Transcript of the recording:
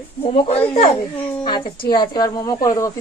মোমো করে দিতে হবে? আচ্ছা ঠিক আছে, এবার মোমো করে দেবো।